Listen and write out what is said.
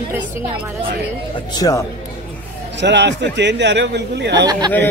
Interesting है हमारा serial. अच्छा सर आज तो चेंज आ रहे हो बिल्कुल ही।